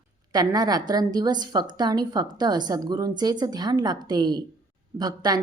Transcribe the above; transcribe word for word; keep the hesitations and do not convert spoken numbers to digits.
त्यांना रात्रंदिवस फक्त आणि फक्त सद्गुरूंचेच ध्यान लागते. भक्तां.